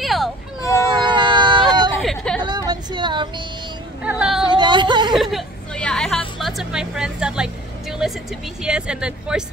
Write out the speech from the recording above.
Hello. Hello, Malaysia Army. Hello. So yeah, I have lots of my friends that like do listen to BTS and then force